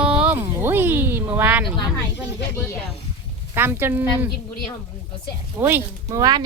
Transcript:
ม อุ้ย มื้อวานนี่ ตำจน ตำกินผู้เดียวมันบ่แซ่บ อุ้ย มื้อวาน